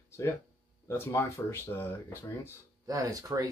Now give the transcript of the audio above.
So yeah, that's my first experience. That is crazy.